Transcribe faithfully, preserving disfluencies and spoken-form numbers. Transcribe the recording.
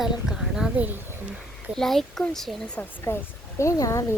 കാണാതെ ഇരിക്കുന്നു. ലൈക്കും ചെയ്യണം, സബ്സ്ക്രൈബ്. പിന്നെ ഞാൻ.